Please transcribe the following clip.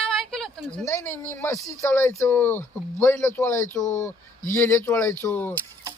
नाव ऐकलं होतं तुमचं. नाही नाही, मी म्हशी चोळायचो, बैल चोळायचो, येले चोळायचो.